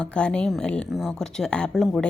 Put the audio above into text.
മക്കാനയും കുറച്ച് ആപ്പിളും കൂടെ.